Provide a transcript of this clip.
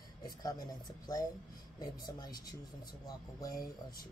is coming into play. Maybe somebody's choosing to walk away or